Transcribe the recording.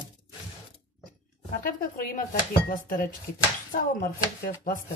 Marchewkę kroimy w takie plastereczki też. Całą marchewkę w plastereczki.